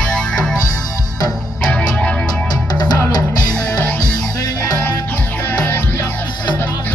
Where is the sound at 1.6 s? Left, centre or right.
Centre.